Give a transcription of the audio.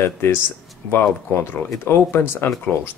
This valve control. It opens and closes.